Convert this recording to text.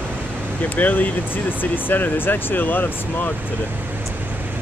You can barely even see the city center. There's actually a lot of smog today.